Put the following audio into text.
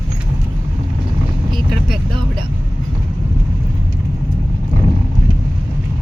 ఇక్కడ పెద్ద ఆవిడ.